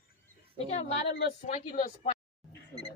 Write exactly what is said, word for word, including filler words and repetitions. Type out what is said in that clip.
They got a lot of little swanky little spots.